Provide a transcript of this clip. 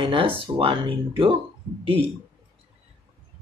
Minus one into D.